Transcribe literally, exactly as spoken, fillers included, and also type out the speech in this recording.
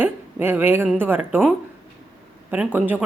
வே வேகந்து வரட்டும். அப்புறம் கொஞ்சம்.